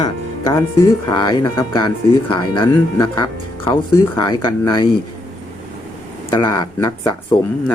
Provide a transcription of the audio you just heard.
การซื้อขายนะครับ การซื้อขายนั้นนะครับ เขาซื้อขายกันใน ตลาดนักสะสม